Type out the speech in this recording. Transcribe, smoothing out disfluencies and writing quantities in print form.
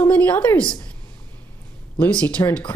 Many others. Lucy turned.